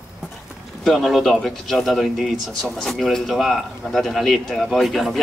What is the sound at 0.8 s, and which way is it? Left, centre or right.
Speech, centre.